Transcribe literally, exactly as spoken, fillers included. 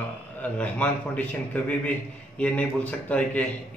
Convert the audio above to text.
Rahman foundation कभी भी ये नहीं भूल सकता है कि।